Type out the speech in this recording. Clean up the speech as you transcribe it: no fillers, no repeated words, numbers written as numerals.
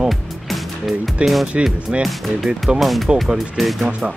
の1.4シリーズですね、ベッドマウントをお借りしてきました。